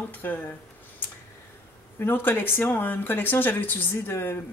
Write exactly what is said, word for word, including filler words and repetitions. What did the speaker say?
Autre, euh, une autre collection, une collection que j'avais utilisée de.